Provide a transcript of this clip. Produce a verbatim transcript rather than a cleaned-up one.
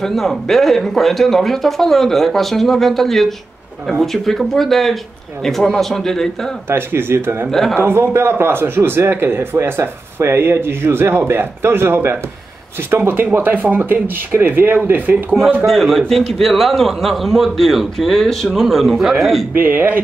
Falei, não, B R M quarenta e nove já está falando, é quatrocentos e noventa litros. Ah. É, multiplica por dez. É, a informação dele aí tá... Tá esquisita, né? Tá então vamos pela próxima. José, que foi, essa foi aí a de José Roberto. Então, José Roberto, vocês estão, tem que botar em forma, tem que descrever o defeito com mais clareza. Modelo, Tem que ver lá no, no modelo, que esse número eu nunca vi. é, B R